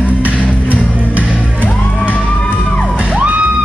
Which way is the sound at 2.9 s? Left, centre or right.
Right.